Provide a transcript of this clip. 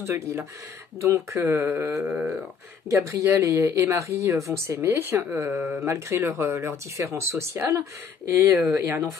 De l'île. Donc Gabriel et Marie vont s'aimer malgré leurs différences sociales et un enfant.